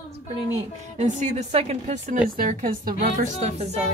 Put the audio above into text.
It's pretty neat. And see, the second piston is there because the rubber stuff is already.